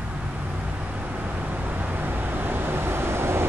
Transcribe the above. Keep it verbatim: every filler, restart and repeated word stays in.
(no speech)